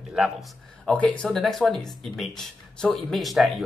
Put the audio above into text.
Levels. Okay, so the next one is image. So image that you